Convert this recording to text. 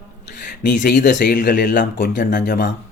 நீ செய்த செயல்கள் எல்லாம் கொஞ்சம் நஞ்சமா?